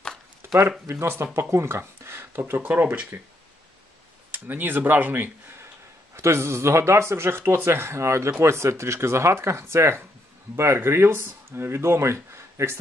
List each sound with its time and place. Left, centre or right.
0.6 s speech: right
4.3 s speech: right
6.1 s speech: right